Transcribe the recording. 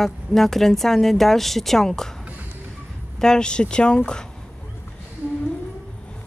Nakręcany dalszy ciąg. Dalszy ciąg.